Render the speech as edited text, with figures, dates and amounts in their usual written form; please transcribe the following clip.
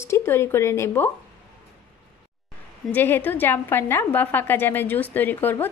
তৈরি করে নেব। যেহেতু জামপান্না বা ফাঁকা জামের জুস তৈরি করব,